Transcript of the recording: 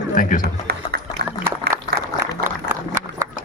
Thank you sir.